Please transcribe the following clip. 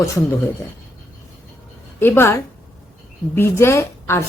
পছন্দ হয়ে যায়। এবার বিজয় আর